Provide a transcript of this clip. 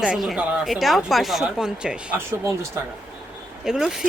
দেখেন, এটাও 550। 550 টাকা। এগুলো।